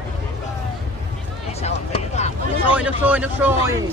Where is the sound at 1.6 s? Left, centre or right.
Left.